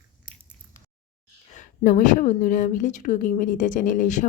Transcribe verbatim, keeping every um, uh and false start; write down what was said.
নমস্কার বন্ধুরা, village cooking বাড়িতে চ্যানেলে।